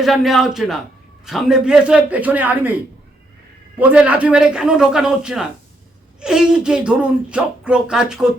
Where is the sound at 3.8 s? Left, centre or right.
Centre.